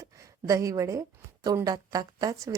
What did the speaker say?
दहीवडे तोंडात टाकताच.